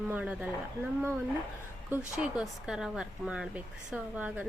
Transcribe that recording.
ಮಾಡೋದಲ್ಲ, ನಮ್ಮ ಒಂದು ಖುಷಿಗೋಸ್ಕರ ವರ್ಕ್ ಮಾಡಬೇಕು. ಸೊ ಅವಾಗ.